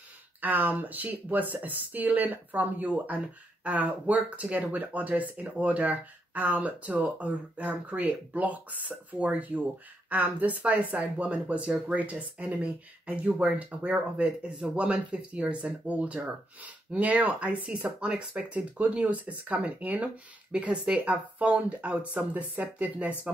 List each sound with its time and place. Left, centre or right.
0.4 s speech: right
13.3 s speech: centre
13.6 s speech: right